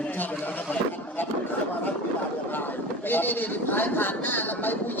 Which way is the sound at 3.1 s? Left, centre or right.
Left.